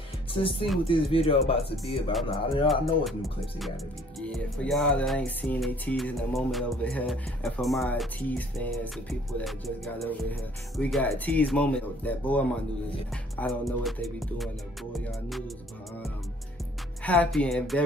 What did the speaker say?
To see what this video about to be about. I know what new clips it gotta be. Yeah, for y'all that ain't seen ATEEZ in the moment over here, and for my ATEEZ fans, the people that just got over here, we got ATEEZ moment that boil my noodles. I don't know what they be doing to boil y'all noodles, but happy and very.